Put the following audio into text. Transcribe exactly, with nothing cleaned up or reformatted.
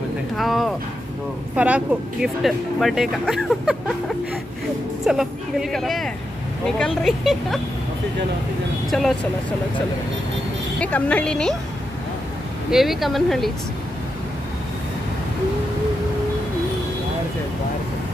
हाँ, फरा को गिफ्ट बर्थडे का। चलो बिल करो, निकल रही। चलो चलो चलो चलो। कमनहल्ली नहीं, ये भी कमनहल्ली। बाहर से बाहर से।